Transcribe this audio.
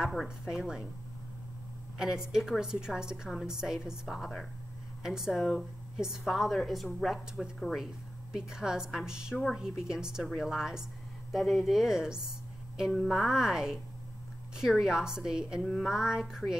Labyrinth failing. And it's Icarus who tries to come and save his father. And so his father is wrecked with grief because I'm sure he begins to realize that it is in my curiosity and my creativity.